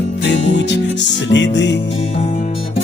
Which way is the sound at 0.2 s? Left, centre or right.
Left.